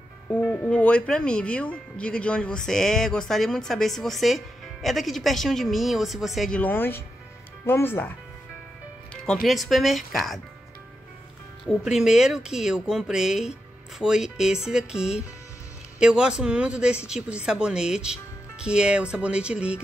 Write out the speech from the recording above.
Um oi pra mim, viu? Diga de onde você é. Gostaria muito de saber se você é daqui de pertinho de mim ou se você é de longe. Vamos lá. Comprinha de supermercado. O primeiro que eu comprei foi esse daqui. Eu gosto muito desse tipo de sabonete, que é o sabonete líquido.